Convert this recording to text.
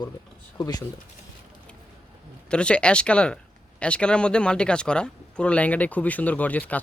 পড়বে, খুবই সুন্দর। তো হচ্ছে ash colour, ash কালারের মধ্যে মাল্টি কাজ করা, পুরো লেহেঙ্গাটাই খুবই সুন্দর গর্জিয়াস কাজ।